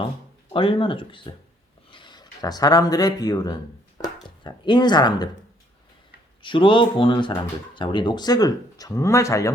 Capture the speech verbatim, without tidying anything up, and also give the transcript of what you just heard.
얼마나 좋겠어요. 자, 사람들의 비율은, 자, 인 사람들. 주로 보는 사람들. 자, 우리 녹색을 정말 잘.